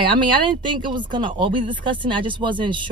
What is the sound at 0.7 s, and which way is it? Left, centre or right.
Speech, centre.